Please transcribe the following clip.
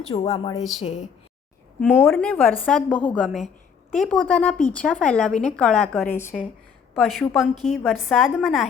જોવા મળે છે. મોરને વરસાદ બહુ ગમે. તે પોતાના પીંછા ફેલાવીને કળા કરે છે. પશુ પંખી વરસાદમાં.